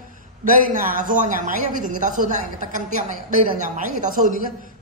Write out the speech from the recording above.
Đây là do nhà máy, ví dụ người ta sơn lại, người ta căn tem này, đây là nhà máy người ta sơn đi nhá.